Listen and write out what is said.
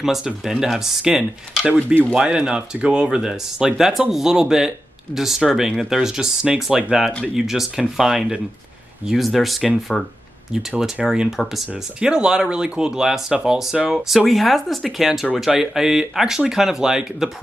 Must have been to have skin that would be wide enough to go over this. Like, that's a little bit disturbing that there's just snakes like that that you just can find and use their skin for utilitarian purposes. He had a lot of really cool glass stuff also. So he has this decanter, which I actually kind of like. The